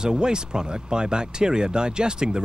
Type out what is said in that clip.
As a waste product by bacteria digesting the